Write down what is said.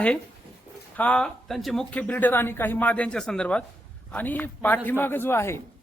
आहे हा त्यांचे मुख्य ब्रीडर आणि काही माद्यांच्या संदर्भात. आणि पाठीमाग जो आहे.